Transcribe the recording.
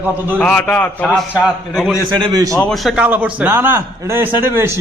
কত দূর? 8, 8। 7, 7। এটা কিন্তু এ সাইডে বেশি। অবশ্যই কালো পড়ছে। না না, এটা এ সাইডে বেশি।